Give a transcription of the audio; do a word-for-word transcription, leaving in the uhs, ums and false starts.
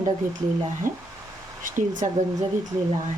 घेतलेला आहे, स्टीलचा गंज घेतलेला आहे.